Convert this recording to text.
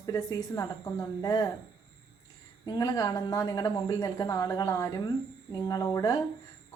കോൺസ്പിരസീസ് നടക്കുന്നുണ്ട്. നിങ്ങൾ കാണുന്ന, നിങ്ങളുടെ മുമ്പിൽ നിൽക്കുന്ന ആളുകളാരും നിങ്ങളോട്.